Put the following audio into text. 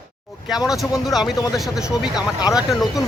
কেমন আছো বন্ধুরা? আমি তোমাদের সাথে সৌভিক। আমার আরও একটা নতুন।